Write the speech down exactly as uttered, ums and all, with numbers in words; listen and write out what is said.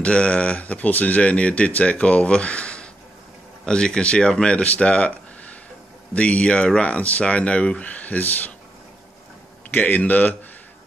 Uh, the Pulsing Zania did take over. As you can see, I've made a start. The uh, right hand side now is getting there.